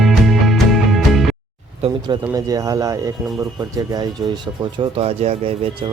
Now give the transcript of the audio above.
તો મિત્રો, તમે જે હાલ આ એક નંબર ઉપર જે ગાય જોઈ શકો છો, તો આજે આ ગાય વેચવા.